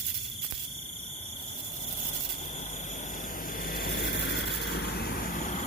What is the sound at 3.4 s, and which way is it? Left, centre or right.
Vehicle, left.